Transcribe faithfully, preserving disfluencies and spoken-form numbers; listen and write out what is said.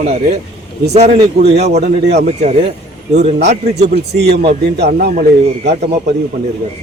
போனார். விசாரணை குழுவை உடனடியாக அமைச்சார். இவர் not reachable CM அப்படின்ட்டு அண்ணாமலை ஒரு காட்டமாக பதிவு பண்ணியிருக்காரு.